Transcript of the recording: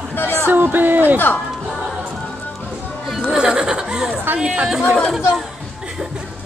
So big. 상이 다 완전.